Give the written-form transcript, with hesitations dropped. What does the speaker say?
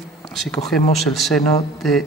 Si cogemos el seno de